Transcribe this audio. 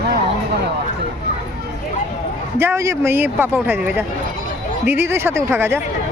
যা, ওই যে ইয়ে পাপা উঠাই দিবে, যা দিদিদের সাথে উঠাগা যা।